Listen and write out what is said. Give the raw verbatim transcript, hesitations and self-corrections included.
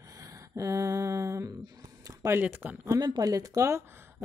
պալետկան։ Ամեն պալետկա։